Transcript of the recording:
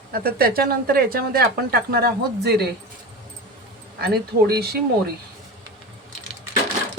आता त्याच्यानंतर याच्यामध्ये आपण टाकणार आहोत जिरे आणि थोडीशी मोहरी.